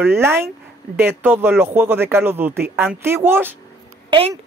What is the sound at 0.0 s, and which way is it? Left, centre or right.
Speech, centre.